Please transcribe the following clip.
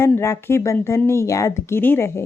રાખી બંધનની યાદગીરી રહે.